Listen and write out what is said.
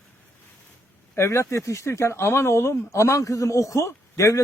Evlat yetiştirirken aman oğlum, aman kızım oku, devlet.